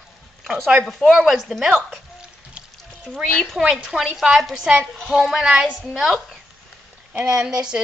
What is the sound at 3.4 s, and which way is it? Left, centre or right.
Speech, centre.